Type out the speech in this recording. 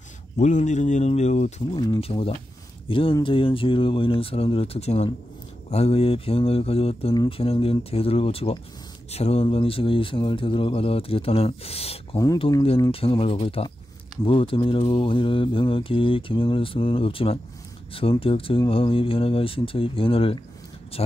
물론 이런 예는 매우 드문 경우다. 이런 자연치유를 보이는 사람들의 특징은 과거에 병을 가져왔던 편향된 태도를 고치고 새로운 방식의 생활 태도를 받아들였다는 공통된 경험을 갖고 있다. 무엇 때문이라고 원인을 명확히 규명할 수는 없지만 성격적 마음의 변화가 신체의 변화를